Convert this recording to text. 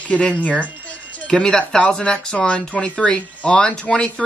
Get in here. Give me that 1000x on 23. On 23.